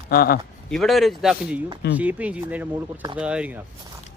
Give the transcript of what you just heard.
ഇവിടെ ഒരു ഇതാക്കും ചെയ്യും, ഷേപ്പ് ചെയ്യും ചെയ്യുന്നതിന്റെ മുകളിൽ കുറച്ച് ചെറുതായിരിക്കും.